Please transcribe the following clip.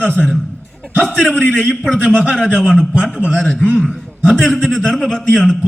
ഹസ്തിനപുരിയിലെ ഇപ്പോഴത്തെ മഹാരാജാവാണ് പാണ്ഡു മഹാരാജ. അദ്ദേഹത്തിന്റെ ധർമ്മപത്നിയാണ്.